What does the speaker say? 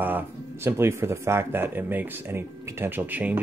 Simply for the fact that it makes any potential changes.